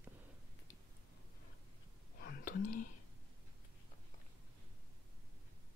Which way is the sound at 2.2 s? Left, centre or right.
Left.